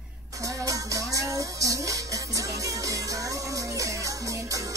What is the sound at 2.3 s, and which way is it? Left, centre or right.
Music, right.